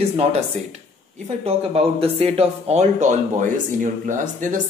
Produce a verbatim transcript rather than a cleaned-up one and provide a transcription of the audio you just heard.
Is not a set. If I talk about the set of all tall boys in your class, then the